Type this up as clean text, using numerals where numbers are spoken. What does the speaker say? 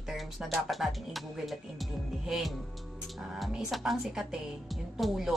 Terms na dapat nating i-google at intindihin. May isa pang sikat eh, yung tulo.